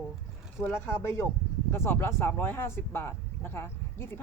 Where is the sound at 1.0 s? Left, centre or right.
Left.